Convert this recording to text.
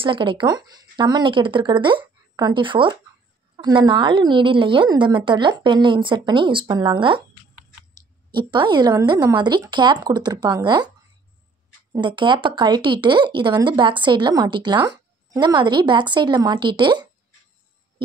கிடைக்கும். நம்ம இன்றைக்கி எடுத்துருக்கிறது 24. அந்த 4 நீடிலையும் இந்த மெத்தடில் பென்னில் இன்சர்ட் பண்ணி யூஸ் பண்ணலாங்க. இப்போ இதில் வந்து இந்த மாதிரி கேப் கொடுத்துருப்பாங்க. இந்த கேப்பை கழட்டிட்டு இதை வந்து பேக் சைடில் மாட்டிக்கலாம். இந்த மாதிரி பேக் சைடில் மாட்டிட்டு.